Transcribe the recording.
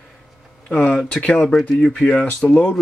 To calibrate the UPS. The load